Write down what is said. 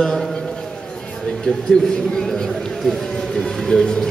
Avec Théophile.